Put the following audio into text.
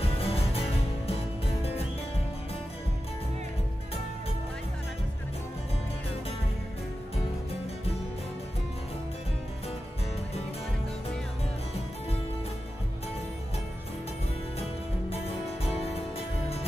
(no speech)